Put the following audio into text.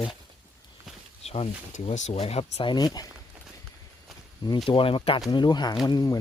ช่อนถือว่าสวยครับไซส์นี้ มีตัวอะไรมากัดไม่รู้หางมันเหมือน